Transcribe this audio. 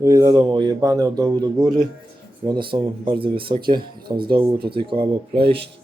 No i wiadomo, jebane od dołu do góry, bo one są bardzo wysokie i tam z dołu to tylko albo pleśń.